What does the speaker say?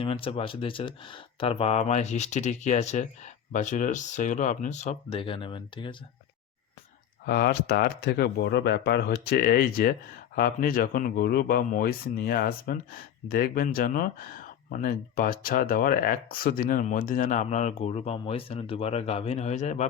সিমেন্সে বাছুর দিয়েছে, তার বাবা মায়ের হিস্ট্রি কী আছে বাছুরের, সেগুলো আপনি সব দেখে নেবেন, ঠিক আছে। আর তার থেকে বড় ব্যাপার হচ্ছে এই যে আপনি যখন গরু বা মহিষ নিয়ে আসবেন, দেখবেন যেন মানে বাচ্চা দেওয়ার 100 দিনের মধ্যে যেন আপনার গরু বা মহিষ যেন দুবারে গাভীন হয়ে যায় বা।